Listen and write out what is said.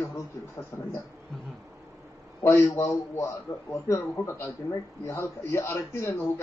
Runtii ka sameeyaan, waayo waa sidaan wax u dhaqaajinay iyo halka iyo aragtideena.